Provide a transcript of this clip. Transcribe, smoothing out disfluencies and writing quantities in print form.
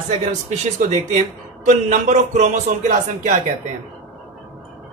से अगर हम स्पीशीज को देखते हैं तो number of chromosome के लिहाज से हम क्या कहते हैं?